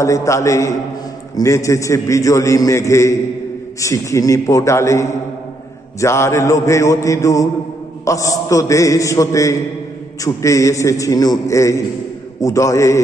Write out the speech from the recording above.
তালে তালে নেচেছে বিজলি মেঘে শিখিনি পোডালে, যার লোভে অতি দূর অস্ত দেশ হতে ছুটে এসেছিনু এই উদয়ে।